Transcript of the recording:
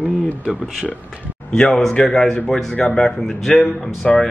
Let me double check. Yo, what's good, guys? Your boy just got back from the gym. I'm sorry.